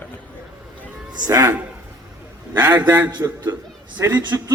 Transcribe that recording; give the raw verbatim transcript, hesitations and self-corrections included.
Sen nereden çıktın? Senin çıktığın.